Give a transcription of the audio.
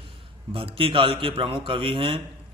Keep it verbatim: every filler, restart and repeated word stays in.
भक्ति काल के प्रमुख कवि हैं।